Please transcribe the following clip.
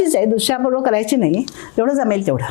आहे, दुसऱ्याबरोबर करायची नाही, जेवढं जमेल तेवढं.